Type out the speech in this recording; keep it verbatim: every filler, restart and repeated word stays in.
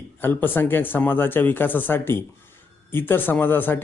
अल्पसंख्याक समाजाच्या विकासासाठी इतर समाजासाठी.